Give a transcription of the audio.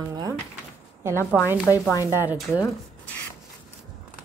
எல்லாம் point by பாயிண்டாக இருக்குது.